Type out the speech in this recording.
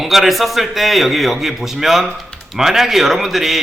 뭔가를 썼을 때 여기 보시면 만약에 여러분들이